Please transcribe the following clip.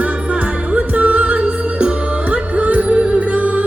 ฟ้ารู้ตอนสิอดทนรอ